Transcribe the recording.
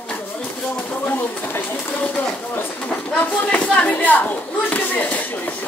Работай сам, Илья! Ручки выше!